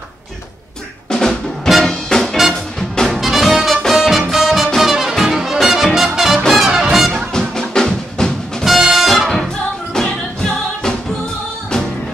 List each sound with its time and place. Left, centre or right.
1.9 s music: centre
3.2 s music: centre
7.3 s music: centre
8.6 s music: centre
9.9 s music: centre